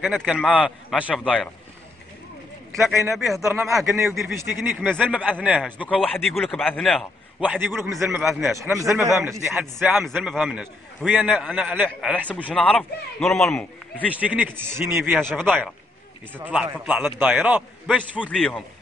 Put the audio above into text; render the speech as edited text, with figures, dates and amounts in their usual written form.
كان مع شاف دايرة، تلاقينا به، هضرنا معاه، قلنا يا ودي ال fiche technique مازال ما بعثناهاش. دوكا واحد يقول لك بعثناها، واحد يقول لك مازال ما بعثناش، حنا مازال ما فهمناش لحد الساعة، مازال ما فهمناش. وهي أنا على حسب واش نعرف، normalement ال fiche technique تسيني فيها شاف دايرة، تطلع للدايره باش تفوت ليهم.